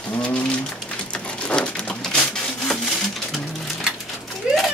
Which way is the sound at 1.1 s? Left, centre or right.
Centre.